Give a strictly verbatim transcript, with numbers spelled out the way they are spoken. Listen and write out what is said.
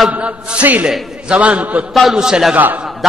लब सीले, जबान को तालू से लगा।